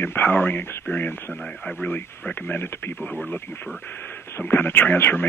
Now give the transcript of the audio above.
Empowering experience, and I really recommend it to people who are looking for some kind of transformation.